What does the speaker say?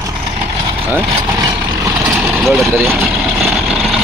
ಹಾಂ, ఎన్ని రోజులు పట్టింది అది?